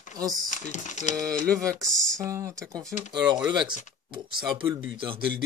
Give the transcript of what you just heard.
Ensuite, le vaccin, t'as confiance? Alors, le vaccin, bon, c'est un peu le but, hein. Dès le